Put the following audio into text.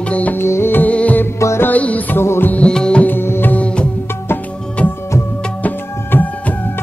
गई पराई सोहणिए।